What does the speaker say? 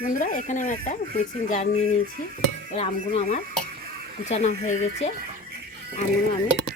বন্ধুরা, এখানে আমি একটা মিক্সিং জার নিয়ে নিয়েছি। এবার আমগুলো আমার কুচানো হয়ে গেছে। আমগুলো আমি